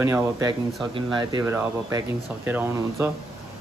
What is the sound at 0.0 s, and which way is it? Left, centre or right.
Speech, centre.